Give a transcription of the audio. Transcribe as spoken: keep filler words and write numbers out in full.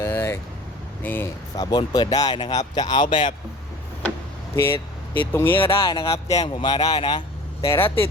ย นี่ฝาบนเปิดได้นะครับ จะเอาแบบ เพจติดตรงนี้ก็ได้นะครับ แจ้งผมมาได้นะ แต่ถ้าติด